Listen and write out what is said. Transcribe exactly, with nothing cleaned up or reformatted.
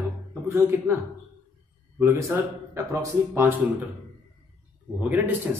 मैं पूछूंगा कितना, बोलोगे सर अप्रॉक्सीमेटली पाँच किलोमीटर, वो हो गया ना डिस्टेंस।